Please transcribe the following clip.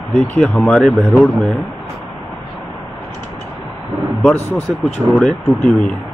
देखिए, हमारे बहरोड में बरसों से कुछ रोडें टूटी हुई हैं।